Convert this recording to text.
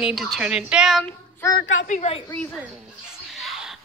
Need to turn it down for copyright reasons.